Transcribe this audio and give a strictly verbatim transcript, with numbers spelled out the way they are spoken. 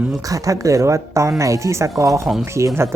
ถ้าเกิดว่าตอนไหนที่สกอร์ของทีมศัต